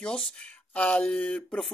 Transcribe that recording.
Al